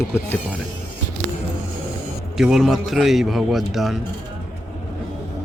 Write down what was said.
করতে পারে। কেবলমাত্র এই ভগবত দান।